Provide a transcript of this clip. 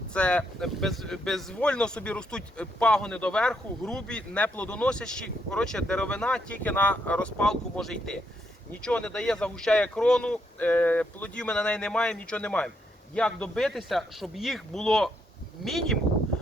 Це безвольно собі ростуть пагони доверху, грубі, не плодоносящі. Коротше, деревина тільки на розпалку може йти. Нічого не дає, загущає крону, плодів ми на неї не маємо, нічого не маємо. Як добитися, щоб їх було мінімум?